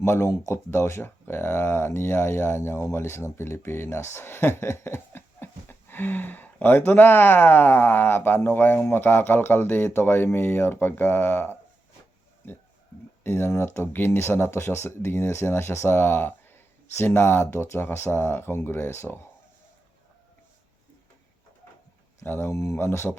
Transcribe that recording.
Malungkot daw siya. Kaya niyaya niya umalis ng Pilipinas. Oh, ito na! Paano kayang makakalkal dito kay Mayor pagka inano na to, ginisa na to siya, ginisa na siya sa Senado at saka sa Kongreso. Ano sa